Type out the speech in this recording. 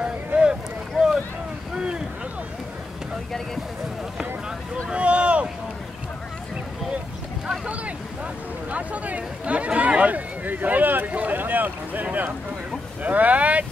Left, 1, 2, 3. Oh, you gotta get closer. Not shouldering. Not shouldering. Not shouldering. Hold on. Let it down. Let it down. All right.